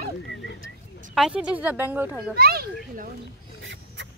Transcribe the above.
I think this is a Bengal tiger.